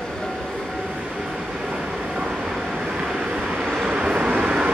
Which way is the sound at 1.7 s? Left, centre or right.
Centre.